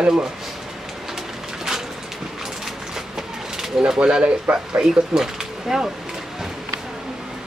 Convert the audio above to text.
Ano mo? Yan na po, lalagay, paikot mo. Yo.